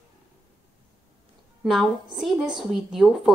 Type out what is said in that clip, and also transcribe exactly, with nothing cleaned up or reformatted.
Now see this video first.